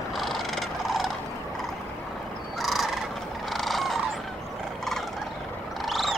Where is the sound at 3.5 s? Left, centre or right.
Centre.